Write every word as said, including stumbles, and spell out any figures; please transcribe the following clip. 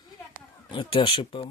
Это ошибка.